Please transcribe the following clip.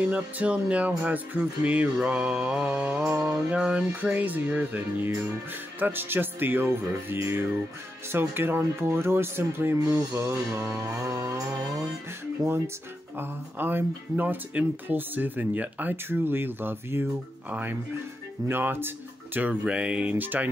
Up till now has proved me wrong. I'm crazier than you. That's just the overview. So get on board or simply move along. Once I'm not impulsive and yet I truly love you. I'm not deranged. I